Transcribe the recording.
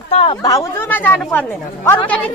त भाउजूमा जानुपर्ने, अरू केटी।